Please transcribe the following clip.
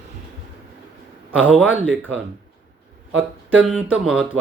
अहवाल लेखन अत्यंत महत्त्वाचे.